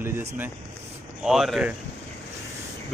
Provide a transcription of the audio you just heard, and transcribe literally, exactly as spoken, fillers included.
Colleges में और।